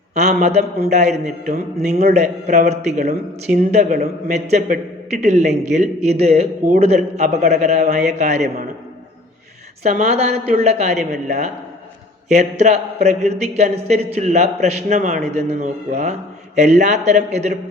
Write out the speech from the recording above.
ആ മതം ഉണ്ടായിരുന്നിട്ടും നിങ്ങളുടെ പ്രവൃത്തികളും ചിന്തകളും മെച്ചപ്പെട്ടിട്ടില്ലെങ്കിൽ ഇത് കൂടുതൽ അപകടകരമായ കാര്യമാണ്. സമാധാനത്തിലുള്ള കാര്യമല്ല. എത്ര പ്രകൃതിക്കനുസരിച്ചുള്ള പ്രശ്നമാണിതെന്ന് നോക്കുക. എല്ലാത്തരം.